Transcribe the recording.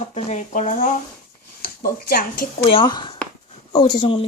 갖다 드릴 거라서 먹지 않겠고요. 어우, 죄송합니다.